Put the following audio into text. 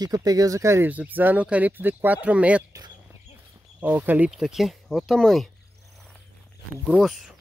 Aqui que eu peguei os eucaliptos. Eu precisava no eucalipto de 4 metros. Ó o eucalipto aqui, ó o tamanho. Grosso.